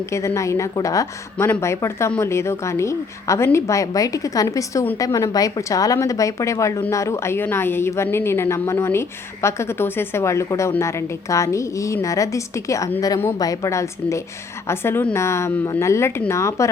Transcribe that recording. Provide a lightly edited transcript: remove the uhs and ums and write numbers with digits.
ఇంకేదన్నా అయినా కూడా మనం భయపడతామో లేదో కానీ అవన్నీ బయటికి కనిపిస్తూ ఉంటాయి. మనం చాలామంది భయపడే వాళ్ళు ఉన్నారు. అయ్యో నా ఇవన్నీ నేను నమ్మను అని పక్కకు తోసేసే వాళ్ళు కూడా ఉన్నారండి. కానీ ఈ నరదిష్టికి అందరము భయపడాల్సిందే. అసలు నల్లటి నాప.